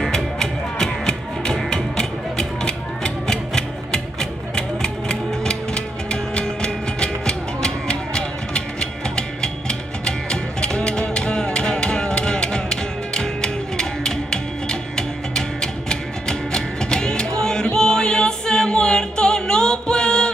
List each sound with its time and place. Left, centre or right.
0.0 s music: centre